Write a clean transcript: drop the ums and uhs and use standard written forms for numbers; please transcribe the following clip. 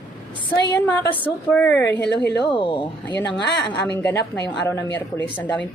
So ayan mga ka-super, hello hello. Ayun na nga ang aming ganap ngayong araw ng Miyerkules. Ang daming